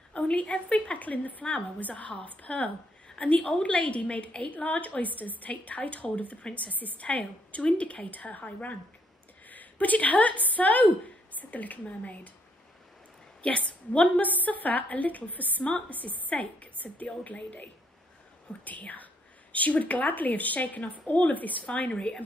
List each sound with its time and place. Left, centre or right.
0.1 s a woman's voice: left
13.4 s a woman's voice: left